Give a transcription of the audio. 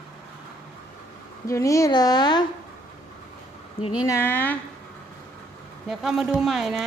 อยู่นี่เหรอ อยู่นี่นะ เดี๋ยวเข้ามาดูใหม่นะ